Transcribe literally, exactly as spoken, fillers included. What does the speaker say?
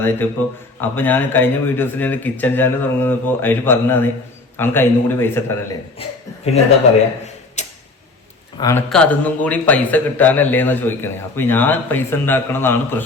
അതായത് ഇപ്പോൾ അപ്പൊ ഞാൻ കഴിഞ്ഞ വീഡിയോസിൽ ഞാൻ കിച്ചൺ ചാനൽ തുടങ്ങുന്നപ്പോൾ അതിൽ പറഞ്ഞതാണ്, അനക്ക് അതിനും കൂടി പൈസ കിട്ടാനല്ലേ? പിന്നെ എന്താ പറയാ, അനക്ക് അതൊന്നും കൂടി പൈസ കിട്ടാനല്ലേ എന്നാ ചോദിക്കണേ. അപ്പൊ ഞാൻ പൈസ ഉണ്ടാക്കണതാണ് പ്രശ്നം.